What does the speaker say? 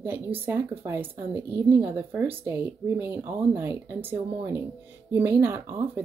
That you sacrifice on the evening of the first day remain all night until morning. You may not offer